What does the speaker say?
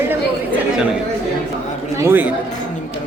ಚೆನ್ನಾಗಿದೆ ಮೂವಿ.